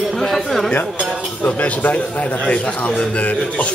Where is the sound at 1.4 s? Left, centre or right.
Left.